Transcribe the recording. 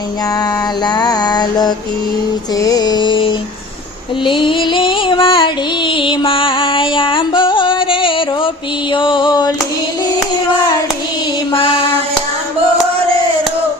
લાલ કી છે. લીલી વાડી માયા બોરે રોપિયો, લીલી વાડી માયા બોરે.